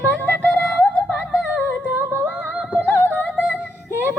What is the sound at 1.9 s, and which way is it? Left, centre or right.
Music, right.